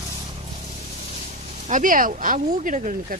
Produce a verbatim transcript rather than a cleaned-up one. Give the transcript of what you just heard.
ಅಭಿ, ಆ ಹೂ ಗಿಡಗಳನ್ನ ಕಟ್.